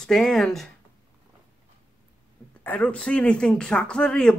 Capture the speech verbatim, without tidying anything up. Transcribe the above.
Stand. I don't see anything chocolatey.